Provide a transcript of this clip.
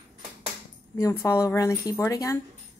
You can fall over on the keyboard again?